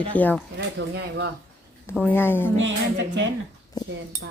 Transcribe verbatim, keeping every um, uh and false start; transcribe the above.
เขียว ได้ถุงใหญ่บ่ ทงใหญ่ ใหญ่นั่นจักแสนน่ะ แสนป